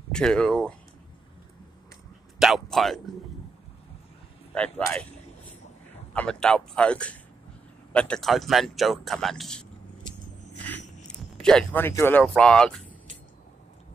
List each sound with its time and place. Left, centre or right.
0.1 s speech: centre
2.3 s a sound: centre
4.6 s speech: centre
6.1 s speech: centre
11.3 s speech: centre